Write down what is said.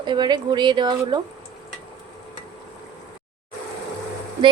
এবারে ঘুরিয়ে দেওয়া হলো।